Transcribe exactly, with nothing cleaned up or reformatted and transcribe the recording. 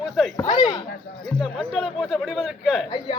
பூசை. இந்த மண்டல பூசை முடிவதற்கு. ஐயா.